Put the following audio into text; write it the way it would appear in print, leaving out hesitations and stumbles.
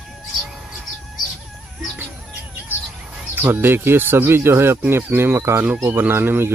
और देखिए सभी जो है अपने अपने मकानों को बनाने में।